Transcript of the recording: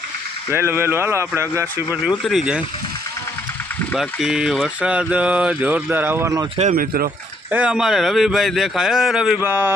વહેલું વહેલું હાલો આપણે અગાસી પરથી ઉતરી જાય. બાકી વરસાદ જોરદાર આવવાનો છે મિત્રો. એ અમારે રવિભાઈ દેખાય. એ રવિભાઈ.